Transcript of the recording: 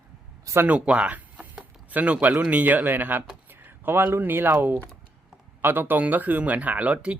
สนุกกว่า สนุกกว่ารุ่นนี้เยอะเลยนะครับ เพราะว่ารุ่นนี้เรา เอาตรงๆก็คือเหมือนหารถที่